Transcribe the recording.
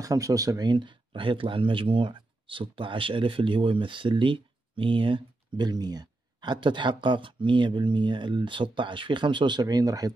75 راح يطلع المجموع 16,000 اللي هو يمثل لي 100%. حتى تحقق 100%، ال 16 في 75 راح.